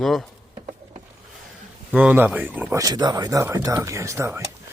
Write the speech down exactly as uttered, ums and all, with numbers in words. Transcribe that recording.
No. No dawaj, grubasie, dawaj, dawaj, tak jest, dawaj.